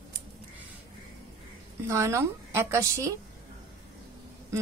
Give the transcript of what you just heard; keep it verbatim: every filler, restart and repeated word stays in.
নয় নং একাশি।